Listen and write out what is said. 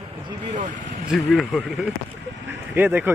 GB road, GB road. ये देखो।